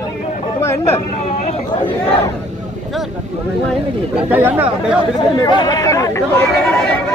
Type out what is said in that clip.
ඔබතුමා එන්න. ඒකයි යන්න අපිට තියෙන්නේ මේක.